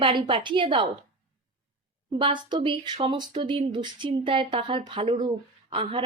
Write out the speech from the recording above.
বাড়ি পাঠিয়ে দাও। বাস্তবিক সমস্ত দিন দুশ্চিন্তায় তাহার ভালোরূপ আহার।